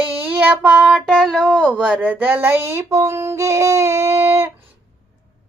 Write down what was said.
పాటలో వరదలై పొంగే.